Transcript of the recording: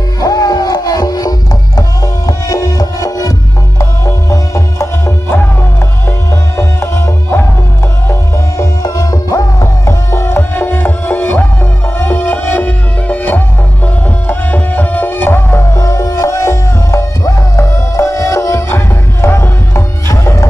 (no speech)